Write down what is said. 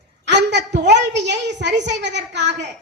அந்த தோல்வியை சரி செய்வதற்காக.